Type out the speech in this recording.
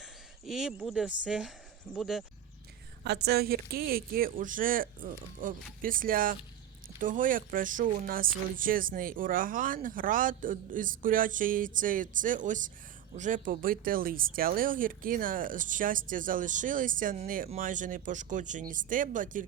І буде все, буде. А це огірки, які вже після того, як пройшов у нас величезний ураган, град із куряче яйце, це ось вже побите листя. Але огірки, на щастя, залишилися, майже не пошкоджені стебла, тільки.